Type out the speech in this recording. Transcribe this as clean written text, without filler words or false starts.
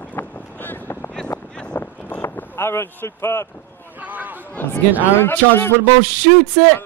Aaron, superb. Once again, Aaron charges for the ball, shoots it.